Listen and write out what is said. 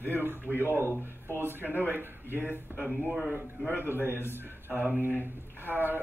Dhywgh hwi oll bos Kernewek yeth meur dhe les, ha